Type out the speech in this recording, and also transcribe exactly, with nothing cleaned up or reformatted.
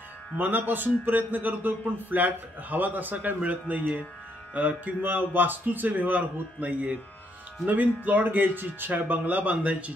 मनापासून प्रयत्न करतोय पण फ्लॅट हवा तसा काय मिळत नाहीये किंवा वास्तूचे व्यवहार होत नाहीयेत, नवीन प्लॉट घ्यायची इच्छा आहे, बंगला बांधायची.